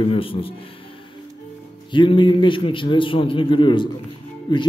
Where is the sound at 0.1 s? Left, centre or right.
Left.